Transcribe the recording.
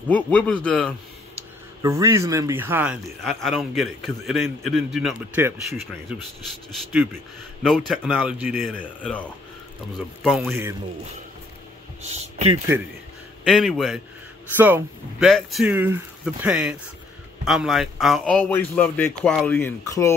What was the reasoning behind it? I don't get it, because it didn't do nothing but tear up the shoestrings. It was just stupid. No technology there at all. That was a bonehead move. Stupidity. Anyway, so back to the pants. I'm like, I always loved their quality and clothes.